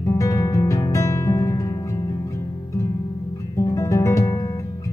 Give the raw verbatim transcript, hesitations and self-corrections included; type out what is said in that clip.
(no speech)